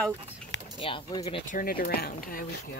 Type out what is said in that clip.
Yeah, we're going to turn it around. There we go.